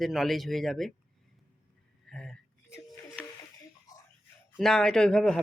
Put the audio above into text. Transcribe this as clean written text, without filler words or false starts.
Knowledge হয়ে যাবে। হ্যাঁ, না, এটা ওইভাবে হবে।